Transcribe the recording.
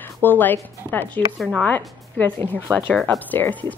will like that juice or not. You guys can hear Fletcher upstairs. He's